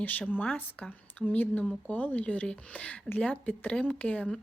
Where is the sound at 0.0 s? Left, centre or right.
Left.